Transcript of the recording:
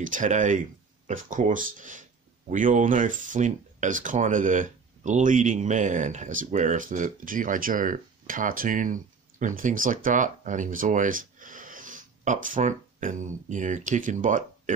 Today, of course, we all know Flint as kind of the leading man, as it were, of the G.I. Joe cartoon and things like that. And he was always up front and, you know, kicking butt.